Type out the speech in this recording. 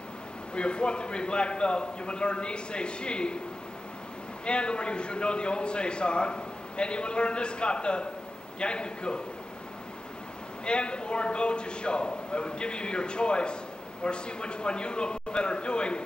For your fourth degree black belt, you would learn Nisei Shi, and or you should know the old Seisan, and you would learn this kata, Gankaku, and or Gojushiho. I would give you your choice, or see which one you look better doing.